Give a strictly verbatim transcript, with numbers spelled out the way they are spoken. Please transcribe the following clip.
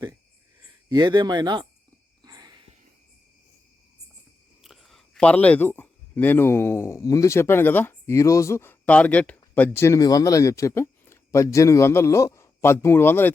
ఏదేమైనా పర్లేదు. నేను ముందు చెప్పాను కదా, ఈరోజు టార్గెట్ పద్దెనిమిది వందలు అని చెప్పి చెప్పి పద్దెనిమిది వందల్లో పదమూడు వందలు అయితే.